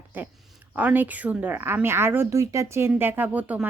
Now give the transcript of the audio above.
অনেক সুন্দর। আমি আরও দুইটা চেন দেখাবো তোমার।